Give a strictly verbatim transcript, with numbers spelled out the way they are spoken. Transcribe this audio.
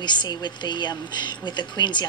We see with the um, with the Queen's.